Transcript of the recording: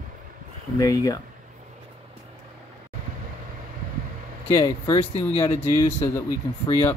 And there you go. Okay, first thing we got to do so that we can free up